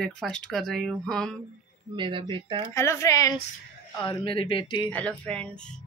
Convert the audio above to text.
Breakfast कर रही हूँ हम, मेरा बेटा। Hello friends. और मेरी बेटी। Hello friends.